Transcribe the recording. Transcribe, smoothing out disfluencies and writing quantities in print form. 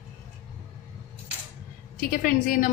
ठीक है फ्रेंड्स, ये